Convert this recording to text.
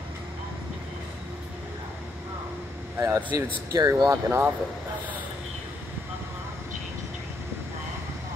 I know, it's even scary walking off it.